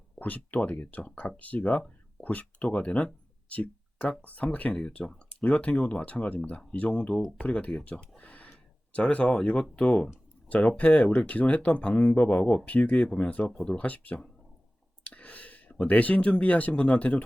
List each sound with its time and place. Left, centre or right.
0.2 s speech: left
13.5 s speech: centre
13.7 s speech: left
15.0 s a sound: left
15.7 s speech: left